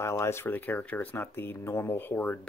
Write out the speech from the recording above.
Stylized for the character. It's not the normal Horde.